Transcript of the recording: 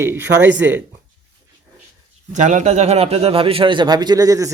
সরাইছে জানালাটা, যখন আপনাদের ভাবি সরাইছে, ভাবি চলে যেতেছে।